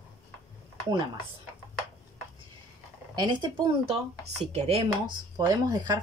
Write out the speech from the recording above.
una masa. En este punto, si queremos, podemos dejar